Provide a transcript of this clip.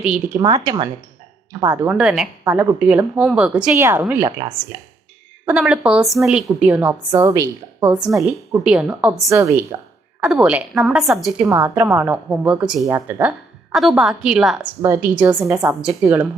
രീതിക്ക് മാറ്റം വന്നിട്ടുണ്ട്. അപ്പോൾ അതുകൊണ്ട് തന്നെ പല കുട്ടികളും ഹോംവർക്ക് ചെയ്യാറുമില്ല ക്ലാസ്സിൽ. അപ്പോൾ നമ്മൾ പേഴ്സണലി കുട്ടിയെ ഒന്ന് ഒബ്സർവ് ചെയ്യുക, പേഴ്സണലി കുട്ടിയെ ഒന്ന് ഒബ്സർവ് ചെയ്യുക. അതുപോലെ നമ്മുടെ സബ്ജക്റ്റ് മാത്രമാണോ ഹോംവർക്ക് ചെയ്യാത്തത്, അതോ ബാക്കിയുള്ള ടീച്ചേഴ്സിന്റെ സബ്ജക്റ്റുകളും